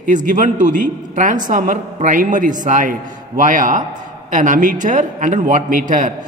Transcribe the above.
Is given to the transformer primary side via an ammeter and a wattmeter.